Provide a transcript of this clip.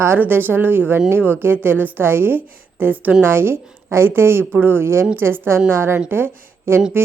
6 దశలు ఇవన్నీ ఒకే తెస్తున్నాయి. అయితే ఇప్పుడు ఏం చేస్తున్నారంటే ఎన్పి.